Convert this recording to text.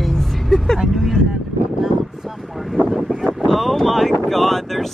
I knew you had to be down somewhere. You could be up. Oh my God, there's